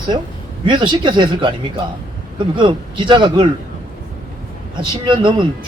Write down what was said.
위에서 시켜서 했을 거 아닙니까? 그럼 그 기자가 그걸 한 10년 넘은.